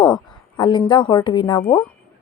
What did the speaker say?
ಅಲ್ಲಿಂದ ಹೊರಟ್ವಿ ನಾವು.